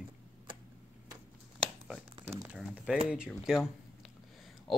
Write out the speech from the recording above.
If I can turn the page, here we go.